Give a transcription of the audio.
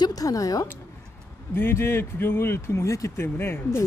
언제부터 하나요? 내재 규경을 등록했기 때문에 네.